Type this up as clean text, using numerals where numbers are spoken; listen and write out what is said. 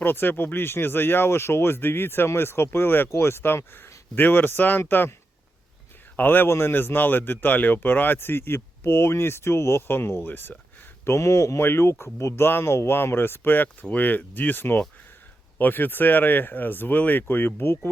Про це публічні заяви, що ось дивіться, ми схопили якогось там диверсанта. Але вони не знали деталі операції і повністю лоханулися. Тому, Малюк, Буданов, вам респект. Ви дійсно офіцери з великої букви.